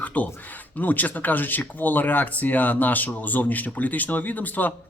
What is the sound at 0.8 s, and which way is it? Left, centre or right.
Speech, left.